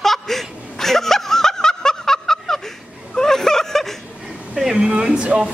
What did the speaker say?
Moons of.